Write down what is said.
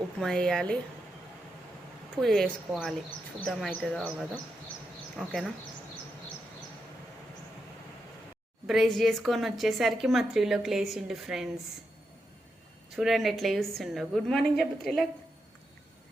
ఉప్మా చేయాలి, పూజ చేసుకోవాలి. చూద్దాం అవుతుందో అవ్వదో. ఓకేనా? బ్రష్ చేసుకొని వచ్చేసరికి మా త్రిలోక్ లేచిండు ఫ్రెండ్స్. చూడండి ఎట్లా చూస్తుండో. గుడ్ మార్నింగ్ చెప్పు త్రిలోక్.